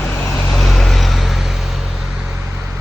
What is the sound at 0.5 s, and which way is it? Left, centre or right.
Vehicle, centre.